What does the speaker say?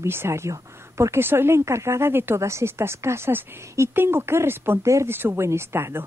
Comisario, porque soy la encargada de todas estas casas y tengo que responder de su buen estado.